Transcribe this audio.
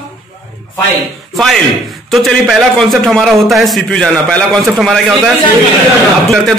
File. File. तो चलिए, पहला कॉन्सेप्ट हमारा होता है सीपीयू जाना। पहला कॉन्सेप्ट हमारा क्या होता है? अब करते हैं।